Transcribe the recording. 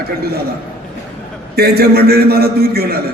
खंडू दादा, त्यांच्या मंडळी मला दूध घेऊन आल्या.